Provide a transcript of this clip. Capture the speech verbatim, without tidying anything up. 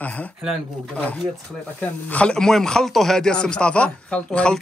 اها. حنا نقول دابا هذه التخليطه كاملة. خل... المهم خلطوا هذه السي مصطفى. خلطوا.